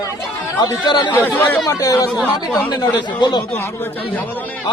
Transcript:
આ બિચારાની રજૂઆતો માટે આવ્યા છે, એમાં બી તમને નડે છે. બોલો.